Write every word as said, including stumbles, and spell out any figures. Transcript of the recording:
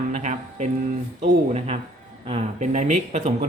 นะครับ เป็นตู้นะครับอ่าเป็นไดมิกผสมกล